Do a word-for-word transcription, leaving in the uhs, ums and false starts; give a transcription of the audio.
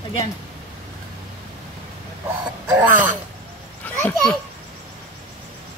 Again.